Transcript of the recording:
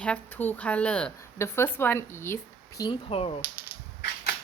Have two color. The first one is pink pearl.